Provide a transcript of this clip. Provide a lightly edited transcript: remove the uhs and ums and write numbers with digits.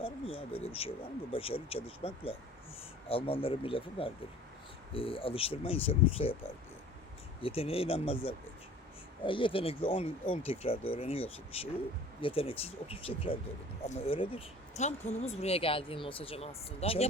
Var mı ya, böyle bir şey var mı? Başarı çalışmakla. Almanların bir lafı vardır. Alıştırma insanı usta yapar diye. Yeteneğe inanmazlar pek. Yani yetenekli 10 tekrarda öğreniyorsa bir şeyi, yeteneksiz 30 tekrarda öğrenir. Ama öğrenir. Tam konumuz buraya geldi Yılmaz Hocam aslında.